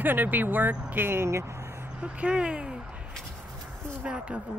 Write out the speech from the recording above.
Going to be working. Okay. We'll back up a